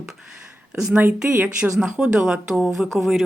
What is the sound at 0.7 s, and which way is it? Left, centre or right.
Speech, right.